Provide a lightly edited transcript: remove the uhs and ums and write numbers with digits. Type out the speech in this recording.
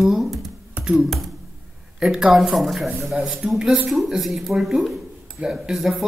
2, 2. It can't form a triangle, as 2 plus 2 is equal to, that is the